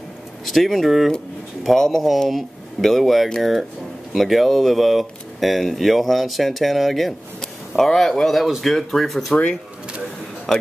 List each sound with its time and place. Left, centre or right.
0.5 s speech: centre
9.3 s speech: left